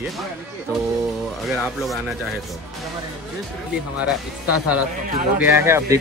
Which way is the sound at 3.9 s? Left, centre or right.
Centre.